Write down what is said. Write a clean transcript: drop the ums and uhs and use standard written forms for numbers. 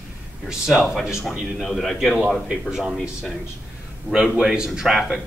Yourself. I just want you to know that I get a lot of papers on these things. Roadways and traffic.